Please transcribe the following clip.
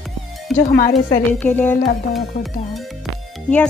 जो हमारे शरीर के लिए लाभदायक होता है। यह।